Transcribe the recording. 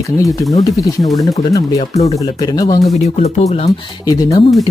YouTube notification உடனுக்குடன் நம்முடைய அப்லோடுகளை பெறுங்க. வாங்க வீடியோக்குள்ளே போகலாம். இது நம்ம வீட்டு.